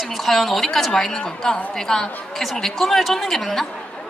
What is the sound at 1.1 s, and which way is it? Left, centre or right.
A woman's voice, centre.